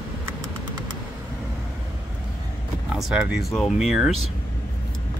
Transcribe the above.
I also have these little mirrors.